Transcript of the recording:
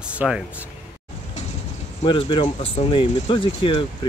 Science. Мы разберем основные методики.